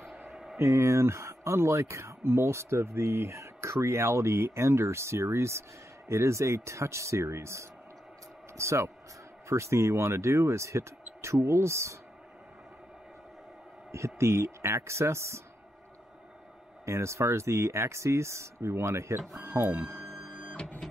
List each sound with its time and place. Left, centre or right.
0.3 s a sound: centre
0.6 s speech: right
2.2 s speech: right
13.9 s speech: right
16.8 s speech: right